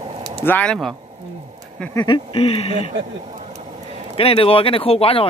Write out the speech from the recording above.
Dai lắm hả? Cái này được rồi, cái này khô quá rồi.